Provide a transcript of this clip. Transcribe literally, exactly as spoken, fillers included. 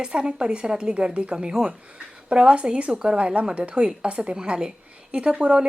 स्थानक परिसरातली गर्दी कमी होऊन प्रवासही सुकर व्हायला मदत होईल, असं ते म्हणाले. इथं पुरवले.